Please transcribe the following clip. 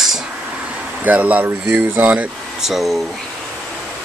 Got a lot of reviews on it, so.